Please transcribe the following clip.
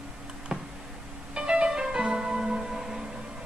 (no speech)